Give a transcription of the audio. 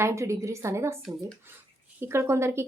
90 degrees అనేది వస్తుంది. ఇక్కడ కొందరికి.